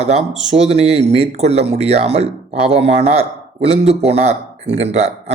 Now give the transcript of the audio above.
ஆதாம் சோதனையை மேற்கொள்ள முடியாமல் பாவமானார், விழுந்து போனார் என்கின்றார்.